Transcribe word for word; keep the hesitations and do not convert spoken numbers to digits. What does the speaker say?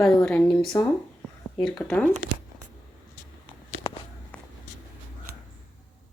அது ஒரு ரெண்டு நிமிஷம் இருக்கட்டும்.